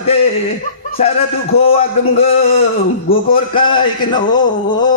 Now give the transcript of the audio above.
De, sara dukho agimgim gugor kai kno.